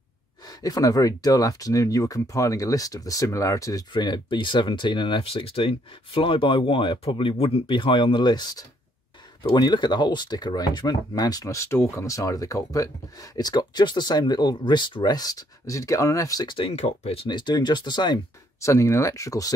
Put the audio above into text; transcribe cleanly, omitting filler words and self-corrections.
If on a very dull afternoon you were compiling a list of the similarities between a B-17 and an F-16, FlyByWire probably wouldn't be high on the list. But when you look at the whole stick arrangement, mounted on a stalk on the side of the cockpit, it's got just the same little wrist rest as you'd get on an F-16 cockpit, and it's doing just the same, sending an electrical